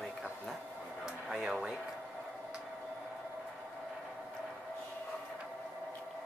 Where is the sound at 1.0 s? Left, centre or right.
Centre.